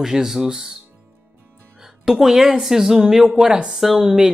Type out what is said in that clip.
Jesus, Tu conheces o meu coração.